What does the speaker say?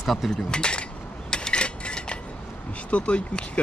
使ってるけど。人と行く機会。